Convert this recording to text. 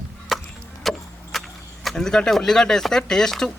ఎందుకంటే ఉల్లిగడ్డ వేస్తే టేస్ట్.